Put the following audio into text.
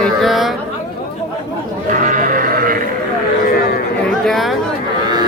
এইটা, এইটা।